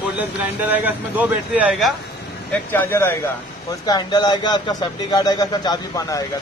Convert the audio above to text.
Cordless grinder आएगा, इसमें 2 battery आएगा, एक चार्जर आएगा, और इसका हैंडल आएगा, इसका सेफ्टी गार्ड आएगा, इसका चाबी पाना आएगा।